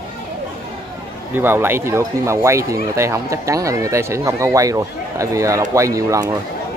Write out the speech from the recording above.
Đi vào lạy thì được, nhưng mà quay thì người ta không chắc chắn là người ta sẽ không có quay rồi, tại vì Lộc quay nhiều lần rồi.